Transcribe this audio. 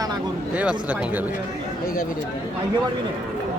এই বাচ্চাটা কোন গাভী? এই গাভীর।